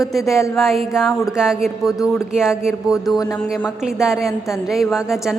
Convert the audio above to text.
ಗೊತ್ತಿದೆ ಅಲ್ವಾ, ಈಗ ಹುಡುಗ ಆಗಿರ್ಬೋದು ಹುಡುಗಿ ಆಗಿರ್ಬೋದು, ನಮಗೆ ಮಕ್ಕಳಿದ್ದಾರೆ ಅಂತಂದರೆ ಇವಾಗ ಜನ.